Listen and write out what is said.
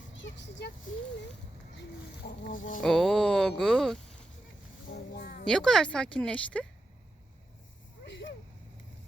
Çok sıcak değil mi? Oo, good. Niye o kadar sakinleşti?